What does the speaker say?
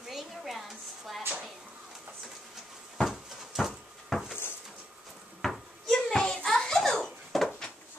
Ring around flat band. You made a hoop!